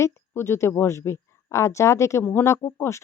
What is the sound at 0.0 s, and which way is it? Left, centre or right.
Speech, left.